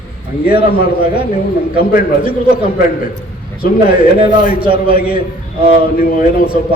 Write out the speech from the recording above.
ಹಂಗೇನ ಮಾಡಿದಾಗ ನೀವು ನಮ್ಗೆ ಕಂಪ್ಲೇಂಟ್ ಮಾಡಿ, ಅಧಿಕೃತ ಕಂಪ್ಲೇಂಟ್ ಬೇಕು. ಸುಮ್ಮನೆ ಏನೇನೋ ವಿಚಾರವಾಗಿ ನೀವು ಏನೋ ಸ್ವಲ್ಪ.